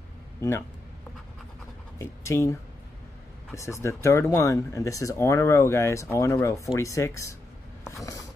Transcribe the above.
No. 18. This is the third one, and this is on a row, guys. On a row. 46.